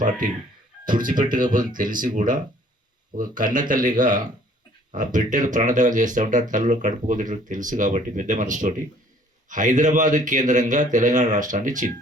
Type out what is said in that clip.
Party తుడిచిపెట్టకపోతే తెలిసి కూడా ఒక కన్న తల్లిగా ఆ బిడ్డలు ప్రాణత్యాగాలు చేస్తూ ఉంటే ఆ తల్లులు కడుపుకోదట తెలుసు కాబట్టి పెద్ద మనసుతోటి హైదరాబాద్ కేంద్రంగా తెలంగాణ రాష్ట్రాన్ని ఇచ్చింది.